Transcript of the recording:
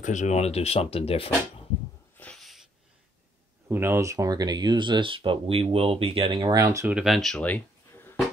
Because we want to do something different. Who knows when we're going to use this, but we will be getting around to it eventually.